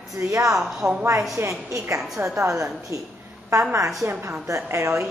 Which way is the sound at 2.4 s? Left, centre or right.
Right.